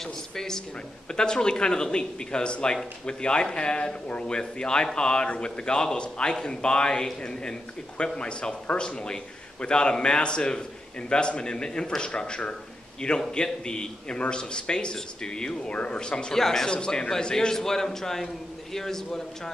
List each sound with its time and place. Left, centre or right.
0.0 s a man's voice: centre
8.2 s a man's voice: centre